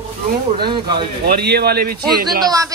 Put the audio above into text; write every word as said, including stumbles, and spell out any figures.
और ये वाले भी। उस दिन तो वहाँ।